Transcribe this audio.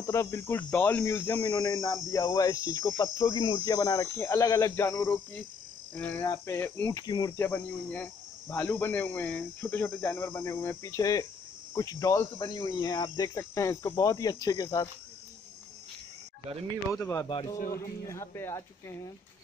तरफ बिल्कुल doll museum इन्होंने नाम दिया हुआ है इस चीज़ को। पत्थरों की मूर्तियां बना रखी हैं अलग अलग जानवरों की। यहाँ पे ऊंट की मूर्तियां बनी हुई हैं, भालू बने हुए हैं, छोटे छोटे जानवर बने हुए हैं, पीछे कुछ डॉल्स बनी हुई हैं, आप देख सकते हैं इसको बहुत ही अच्छे के साथ। गर्मी बहुत, बारिश तो हम यहाँ पे आ चुके हैं।